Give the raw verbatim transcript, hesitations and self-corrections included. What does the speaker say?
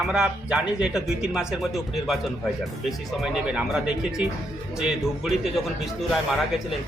আমরা জানি যে এটা দুই তিন মাসের মধ্যে উপনির্বাচন হয়ে যাবে, বেশি সময় নেবে না। আমরা দেখেছি যে ধূপগুড়িতে যখন বিষ্ণু রায় মারা গেছিলেন।